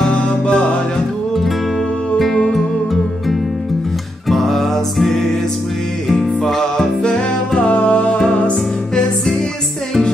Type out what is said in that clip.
Trabalhador. Mas mesmo em favelas existem.